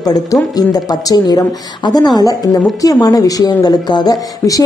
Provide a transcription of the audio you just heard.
படுத்தும் இந்த பச்சை நிறம். அதனால இந்த முக்கியமான விஷயங்களுக்காக.